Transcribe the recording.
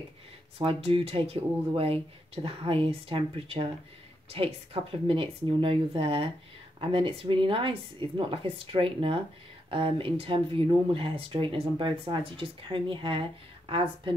So I do take it all the way to the highest temperature. Takes a couple of minutes and you'll know you're there. And then it's really nice. It's not like a straightener. In terms of your normal hair straighteners on both sides, you just comb your hair as per